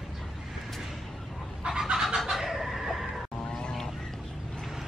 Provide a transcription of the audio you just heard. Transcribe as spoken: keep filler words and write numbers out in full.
(no speech)